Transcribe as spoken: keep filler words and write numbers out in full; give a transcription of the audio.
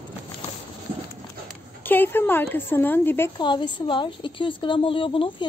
Keyfe markasının dibek kahvesi var. iki yüz gram oluyor bunun fiyatı.